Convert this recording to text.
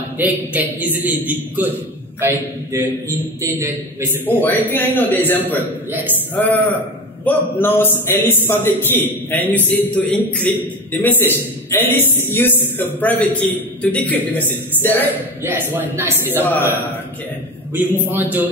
They can easily decode by the intended recipient. Oh, I think I know the example. Yes. Bob knows Alice's public key and uses it to encrypt the message. Alice used her private key to decrypt the message. Is that right? Yes, one nice example. Wow, okay. We move on to